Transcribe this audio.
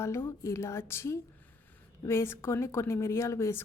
ఇలాచి వేసుకొని కొన్ని మిరియాలు వేసుకొని.